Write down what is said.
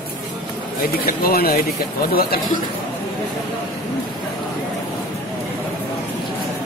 ID card ko na, ID card ko. Dua kan.